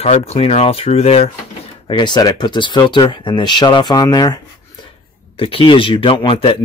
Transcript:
Carb cleaner all through there. Like I said, I put this filter and this shutoff on there. The key is you don't want that